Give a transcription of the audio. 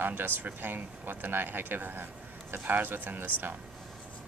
On just repaying what the knight had given him, the powers within the stone.